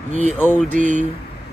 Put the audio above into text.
Ye Olde.